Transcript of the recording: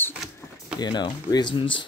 You know, reasons.